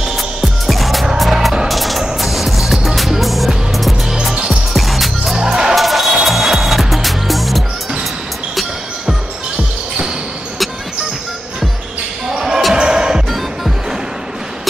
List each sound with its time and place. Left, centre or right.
0.7 s music: centre
4.1 s music: centre
4.7 s music: centre
5.4 s music: centre
5.8 s music: centre
12.3 s basketball bounce: centre
12.7 s music: centre